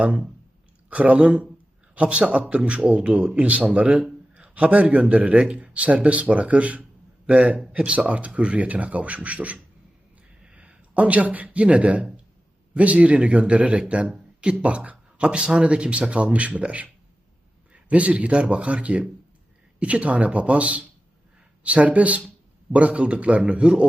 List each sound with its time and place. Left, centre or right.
0.0 s a man's voice: right